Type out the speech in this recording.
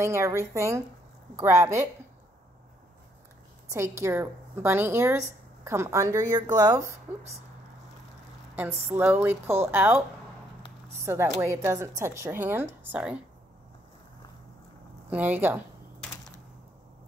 Everything, grab it, take your bunny ears, come under your glove, oops, and slowly pull out so that way it doesn't touch your hand. Sorry. And there you go.